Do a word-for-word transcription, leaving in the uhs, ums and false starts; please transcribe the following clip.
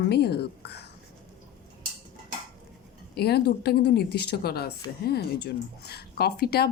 Milk. এখানে দুধটা কিন্তু নির্দিষ্ট করা আছে, হ্যাঁ, ওই জন্য। কফিটা।